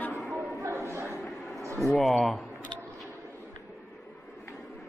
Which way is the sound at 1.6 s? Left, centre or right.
Right.